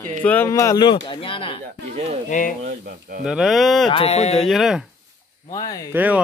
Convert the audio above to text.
Txhob maj luag. Ntawd na, tsoom phooj ywg na, peb.